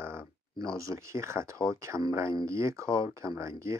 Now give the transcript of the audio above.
نازکی خطها، کمرنگی کار، کمرنگی.